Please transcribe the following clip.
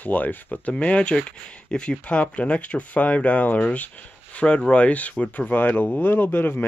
Life. But the magic, if you popped an extra $5, Fred Rice would provide a little bit of